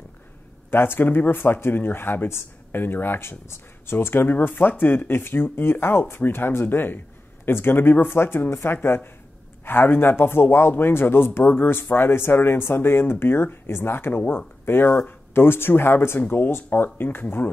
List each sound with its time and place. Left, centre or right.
0.7 s speech: left